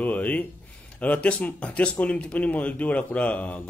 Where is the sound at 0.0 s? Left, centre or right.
Left.